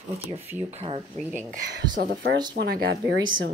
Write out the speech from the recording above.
With your few card reading. So the first one I got very soon.